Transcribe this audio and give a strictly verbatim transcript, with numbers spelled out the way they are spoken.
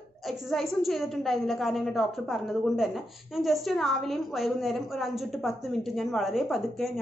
എക്സസൈസും ചെയ്തിട്ടുണ്ടായിരുന്നില്ല, കാരണം എന്നെ ഡോക്ടർ പറഞ്ഞത് കൊണ്ട് തന്നെ ഞാൻ ജസ്റ്റ് രാവിലെയും വൈകുന്നേരം ഒരു അഞ്ച് തൊട്ട് പത്ത് മിനിറ്റ് ഞാൻ വളരെ പതുക്കെ.